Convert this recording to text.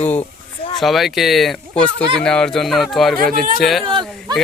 সবাইকে প্রস্তুতি নেওয়ার জন্য তৈরি করে দিচ্ছে।